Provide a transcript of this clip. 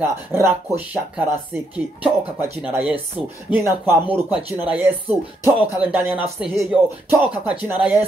Rakoshakarasiki, toka kwa jina la Yesu. Ninakuamuru kwa jina la Yesu, toka ndani ya nafsi hiyo, toka kwa jina la Yesu.